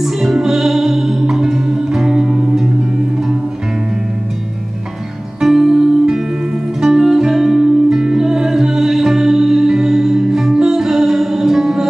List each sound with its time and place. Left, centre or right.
0.0 s music: centre
5.4 s music: centre